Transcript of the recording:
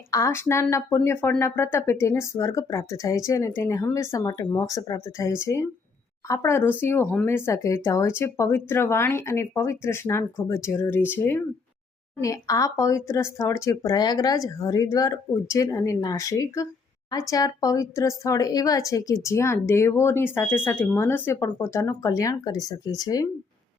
આ સ્નાનના પુણ્યફળના પ્રતાપે તેને સ્વર્ગ પ્રાપ્ત થાય છે અને તેને હંમેશા માટે મોક્ષ પ્રાપ્ત થાય છે. આપણા ઋષિઓ હંમેશા કહેતા હોય છે, પવિત્ર વાણી અને પવિત્ર સ્નાન ખૂબ જ જરૂરી છે. અને આ પવિત્ર સ્થળ છે પ્રયાગરાજ, હરિદ્વાર, ઉજ્જૈન અને નાસિક. આ ચાર પવિત્ર સ્થળ એવા છે કે જ્યાં દેવોની સાથે સાથે મનુષ્ય પણ પોતાનું કલ્યાણ કરી શકે છે.